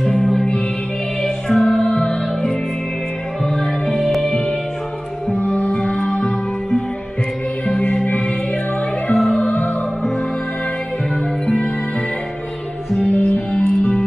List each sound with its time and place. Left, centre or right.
0.0 s music: centre
5.3 s music: left
5.9 s music: centre
7.6 s music: left
9.1 s music: centre
9.4 s music: left
13.0 s music: left